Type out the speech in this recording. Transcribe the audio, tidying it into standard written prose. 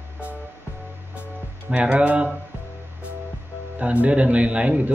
Merek, tanda dan lain-lain gitu.